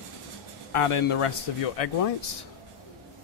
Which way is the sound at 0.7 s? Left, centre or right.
Left.